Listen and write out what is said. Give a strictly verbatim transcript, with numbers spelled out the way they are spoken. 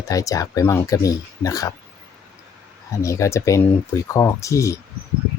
ตายจากไปมั่งก็มีนะครับ อันนี้ก็จะเป็นปุ๋ยคอกที่